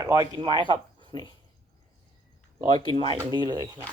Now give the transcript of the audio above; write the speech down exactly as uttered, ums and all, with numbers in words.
รอยกินไม้ครับนี่ รอยกินไม้อย่างดีเลยนะ